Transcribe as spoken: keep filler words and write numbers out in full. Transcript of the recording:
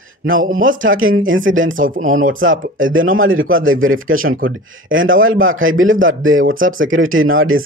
Now, most hacking incidents of, on WhatsApp, they normally require the verification code. And a while back, I believe that the WhatsApp security nowadays